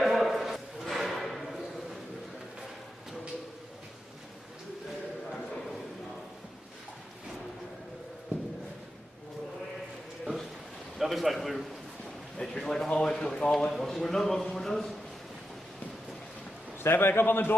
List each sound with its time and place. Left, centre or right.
0.0 s a sound: centre
11.0 s a man's voice: centre
16.8 s a man's voice: left